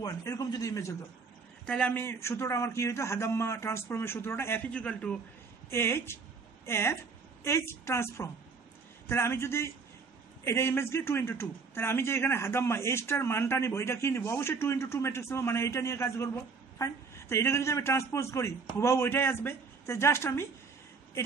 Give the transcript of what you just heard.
1, এরকম যদি ইমেজ হতো, তাহলে আমি সূত্রটা আমার কি হতো? হাদাম্মা ট্রান্সফর্মের সূত্রটা F is equal to H F H transform. তাহলে আমি যদি এটা ইমেজ কি 2 ইন্টু 2, তাহলে আমি যে এখানে হাদাম্মা এইচটার মানটা নিব, এটা কি নিব? অবশ্যই 2 ইন্টু 2 ম্যাট্রিক্স নেবো, মানে এটা নিয়ে কাজ করবো, ফাইন। তো এটাকে যদি আমি ট্রান্সপোজ করি, হুবহু ওইটাই আসবে। তো জাস্ট আমি।